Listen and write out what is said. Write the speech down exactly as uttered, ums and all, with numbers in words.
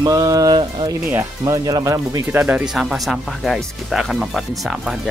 Me, ini ya, menyelamatkan bumi kita dari sampah-sampah guys. Kita akan manfaatin sampah.